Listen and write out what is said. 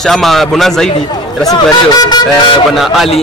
Ama bonanza hili la siku ya leo, Bwana Ali.